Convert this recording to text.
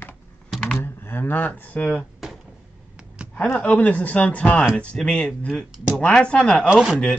I have not opened this in some time. The last time I opened it,